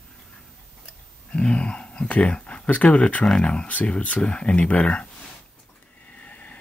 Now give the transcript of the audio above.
No. Okay, let's give it a try now, see if it's any better.